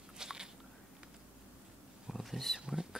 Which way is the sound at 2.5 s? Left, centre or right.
Centre.